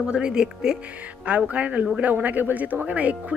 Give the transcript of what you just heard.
মতনই দেখতে। আর ওখানে না লোকরা ওনাকে বলছে তোমাকে না এক্ষুনি।